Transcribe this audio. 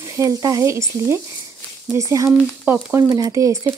फैलता है, इसलिए जैसे हम पॉपकॉर्न बनाते हैं ऐसे।